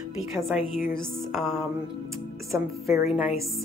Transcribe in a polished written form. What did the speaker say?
because I use some very nice